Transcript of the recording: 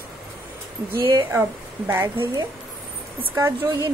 ये बैग है, ये इसका जो ये।